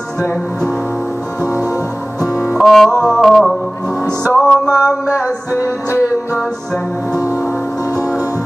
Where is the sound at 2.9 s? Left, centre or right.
Right.